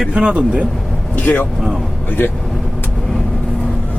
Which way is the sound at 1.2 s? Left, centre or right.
Left.